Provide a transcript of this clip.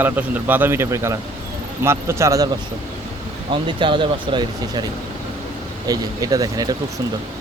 কালারটা সুন্দর, বাদামি টাইপের কালার, মাত্র 4500, অনলি 4500 টাকা দিচ্ছি শাড়ি। এই যে এটা দেখেন, এটা খুব সুন্দর।